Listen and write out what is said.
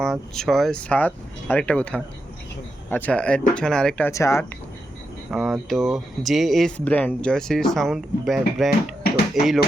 5, 6, 7, আরেকটা কোথা? আচ্ছা, এর পিছনে আরেকটা আছে 8। তো JS brand, Jayashree sound brand. তো এই লোক।